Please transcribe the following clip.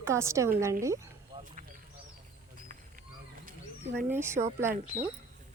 కాస్టే ఉందండి. ఇవన్నీ షో ప్లాంట్లు.